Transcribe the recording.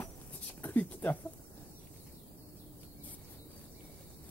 しっくりきた。